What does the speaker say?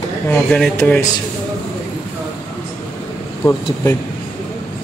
Mga ganito guys. 45.